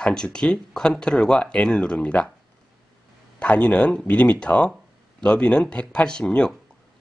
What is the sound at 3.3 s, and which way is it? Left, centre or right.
Speech, centre.